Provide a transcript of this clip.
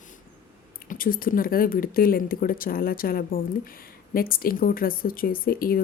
చూస్తున్నారు కదా, width length కూడా చాలా చాలా బాగుంది. నెక్స్ట్ ఇంకో డ్రెస్ వచ్చేసి ఇది.